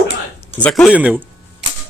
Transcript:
Заклинив.